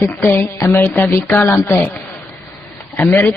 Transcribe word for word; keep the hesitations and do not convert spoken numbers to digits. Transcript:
Te Amerita Vikalante Amerita.